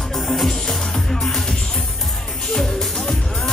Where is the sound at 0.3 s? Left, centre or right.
Centre.